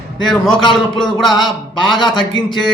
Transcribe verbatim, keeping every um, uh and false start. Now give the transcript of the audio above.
నేను మోకాళ్ళ నొప్పులను కూడా బాగా తగ్గించే.